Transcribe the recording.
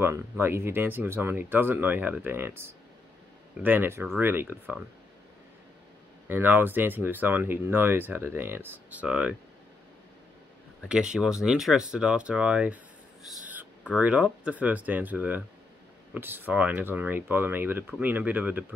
One. Like, if you're dancing with someone who doesn't know how to dance, then it's really good fun. And I was dancing with someone who knows how to dance, so I guess she wasn't interested after I screwed up the first dance with her. Which is fine, it doesn't really bother me, but it put me in a bit of a